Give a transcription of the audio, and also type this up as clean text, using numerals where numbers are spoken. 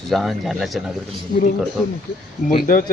जालन्याच्या नागरिकांना विनंती करतो. मुद्द्याच्या.